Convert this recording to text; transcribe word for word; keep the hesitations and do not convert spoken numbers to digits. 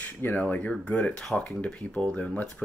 You know, like you're good at talking to people, then let's put